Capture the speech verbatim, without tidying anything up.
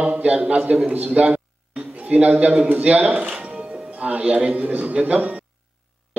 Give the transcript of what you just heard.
جاء ناس جا من السودان، في ناس جا من لوزيانا. آه يا ريت ناس يتقدم.